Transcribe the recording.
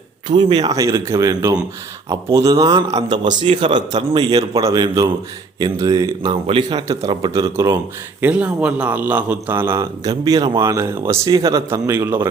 தூய்மையாக இருக்க வேண்டும். அப்போதுதான் அந்த வசீகர தன்மை ஏற்பட வேண்டும் என்று நாம் வழிகாட்ட தரப்பட்டிருக்கிறோம். எல்லாம் வல்ல அல்லாஹு தாலா கம்பீரமான வசீகர தன்மையுள்ளவர்கள்.